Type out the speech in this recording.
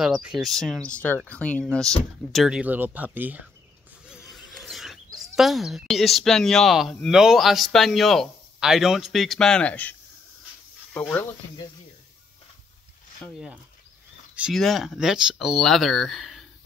Up here soon, start cleaning this dirty little puppy. Fuck. Español. No español. I don't speak Spanish. But we're looking good here. Oh yeah. See that? That's leather.